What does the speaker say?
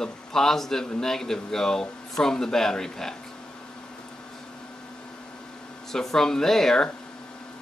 The positive and negative go from the battery pack. So from there,